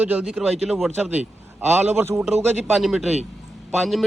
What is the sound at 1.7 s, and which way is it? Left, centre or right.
Speech, right.